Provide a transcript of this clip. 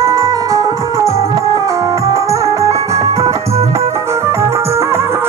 (no speech)